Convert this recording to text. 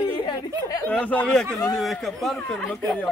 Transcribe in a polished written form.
Ya sabía que no se iba a escapar, pero no quería.